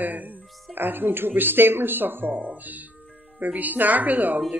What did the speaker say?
At hun tog bestemmelser for os. Men vi snakkede om det.